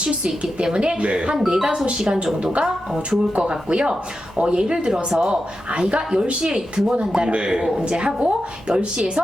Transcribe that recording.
쉴 수 있기 때문에 한 4, 5시간 정도가 좋을 것 같고요. 예를 들어서 아이가 10시에 등원한다라고 이제 하고 10시에서